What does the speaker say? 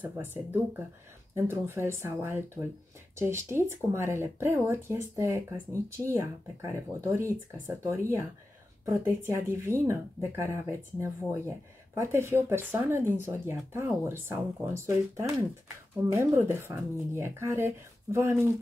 Să vă seducă într-un fel sau altul. Ce știți cu Marele Preot este căsnicia pe care vă doriți, căsătoria, protecția divină de care aveți nevoie. Poate fi o persoană din zodia Taur sau un consultant, un membru de familie care vă amintește.